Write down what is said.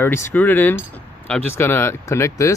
I already screwed it in. I'm just gonna connect this.